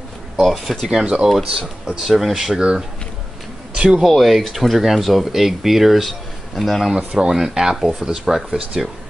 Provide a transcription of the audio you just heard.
50 grams of oats, a serving of sugar, 2 whole eggs, 200 grams of egg beaters, and then I'm going to throw in an apple for this breakfast too.